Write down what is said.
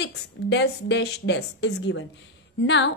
6 dash dash dash is given. Now.